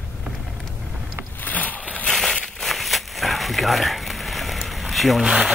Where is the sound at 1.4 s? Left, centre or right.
Left.